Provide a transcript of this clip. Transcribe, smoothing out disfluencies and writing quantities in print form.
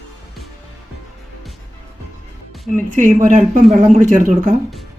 Mix ചെയ്യുമ്പോൾ ഒരല്പം വെള്ളം കൂടി ചേർത്ത് കൊടുക്കാം.